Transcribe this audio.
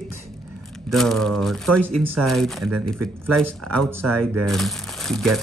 The toys inside, and then if it flies outside, then you get